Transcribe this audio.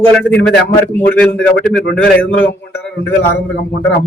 అమ్ముకోవాలంటే దీని మీద MRP 3000 ఉంది కాబట్టి మీరు 2500 అమ్ముకుంటారా, 2600 అమ్ముకుంటారా?